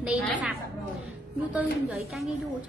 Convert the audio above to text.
នេះទូរស័ព្ទយូរទៅនិយាយការងារយូរ។